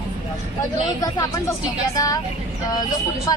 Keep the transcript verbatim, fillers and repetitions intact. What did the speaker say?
पण रोज जसं आपण बघतो की आता अ, जो फुटपाथ.